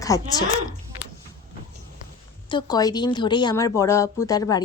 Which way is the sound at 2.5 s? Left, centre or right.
Centre.